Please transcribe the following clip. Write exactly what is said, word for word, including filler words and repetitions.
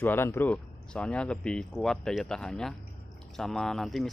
Jualan bro, soalnya lebih kuat daya tahannya, sama nanti.